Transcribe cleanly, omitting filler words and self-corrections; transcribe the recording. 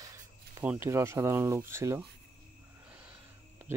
ফোনটির অসাধারণ লুক ছিল।